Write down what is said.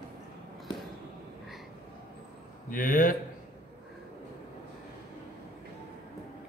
예.